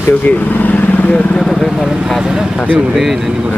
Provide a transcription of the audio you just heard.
त्यो कि त्यो त खै मलाई पनि थाहा छैन। त्यो हुँदै होइन नि।